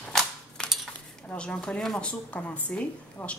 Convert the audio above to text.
Alors, je vais en coller un morceau pour commencer. Alors, je